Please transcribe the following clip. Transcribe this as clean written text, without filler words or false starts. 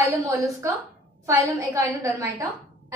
Phylum Mollusca, phylum Echinodermata.